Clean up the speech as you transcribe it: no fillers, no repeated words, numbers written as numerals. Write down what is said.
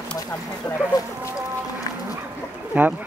มาทำให้อะไร ครับ